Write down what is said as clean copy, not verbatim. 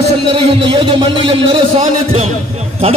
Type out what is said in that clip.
നിറയുന്ന ഏതു മണ്ണിലും നിറസാന്നിധ്യം.